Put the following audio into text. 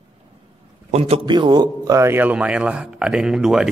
Untuk biru ya lumayan lah, ada yang dua di.